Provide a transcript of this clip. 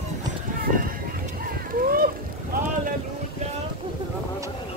Aleluya.